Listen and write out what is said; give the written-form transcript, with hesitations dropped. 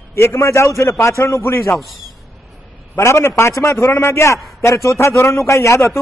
એકમાં જાઉં છું એટલે પાછળનું ભૂલી જાઉં છું, બરાબર ને? પાંચમા ધોરણમાં ગયા ત્યારે ચોથા ધોરણનું કઈ યાદ હતું?